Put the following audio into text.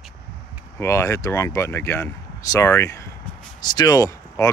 Well, I hit the wrong button again. Sorry. Still, all